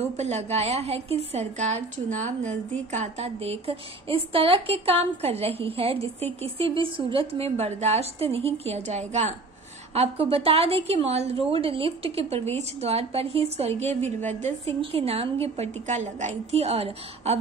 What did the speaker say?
आरोप लगाया है कि सरकार चुनाव नजदीक आता देख इस तरह के काम कर रही है, जिसे किसी भी सूरत में बर्दाश्त नहीं किया जाएगा। आपको बता दें कि mall road lift के प्रवेश द्वार पर ही स्वर्गीय वीरभद्र सिंह के नाम की पट्टिका लगाई थी और अब।